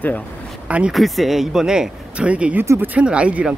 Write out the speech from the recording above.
아니 글쎄 이번에 저에게 유튜브 채널 아이디랑